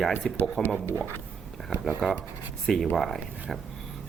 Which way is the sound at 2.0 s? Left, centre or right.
Centre.